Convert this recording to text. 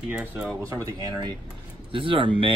Here, so we'll start with the anery. This is our